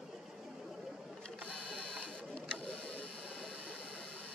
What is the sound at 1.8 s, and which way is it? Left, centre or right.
Printer, left.